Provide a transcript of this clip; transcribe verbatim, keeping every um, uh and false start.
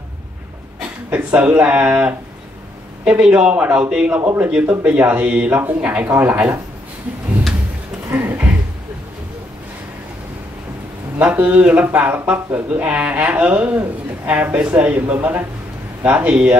Thực sự là cái video mà đầu tiên Long up lên YouTube bây giờ thì Long cũng ngại coi lại lắm. Nó cứ lắp ba lắp bắp rồi cứ a á ớ a b c dùm lum hết á. Đó thì.